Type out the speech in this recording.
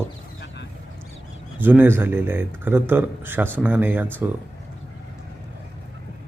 जुने झालेले आहेत. खरं तर शासनाने याचं.